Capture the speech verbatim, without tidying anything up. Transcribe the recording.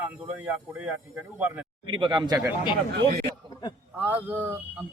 आंदोलन यापुढे या ठिकाणी उभारण्यात इकडे बघा आमच्याकडे. आज.